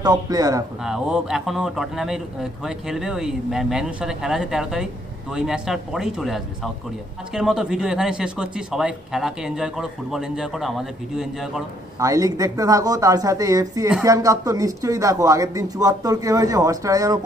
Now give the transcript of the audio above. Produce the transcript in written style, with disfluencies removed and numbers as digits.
Top player এখন। হ্যাঁ, ও এখনও টটেনহামের হয়ে খেলবে, ওই ম্যানুর সাথে খেলা আছে 13 তারিখ, তো ওই ম্যাচটার পরেই চলে আসবে সাউথ কোরিয়া। আজকের মতো ভিডিও এখানে শেষ করছি। সবাই খেলাকে এনজয় করো, ফুটবল এনজয় করো, আমাদের ভিডিও এনজয় করো, I league দেখতে থাকো, তার সাথে AFC Asian cup তো নিশ্চয়ই দেখো। আগের দিন 74 কে হয়েছে, হটস্টারে যেন।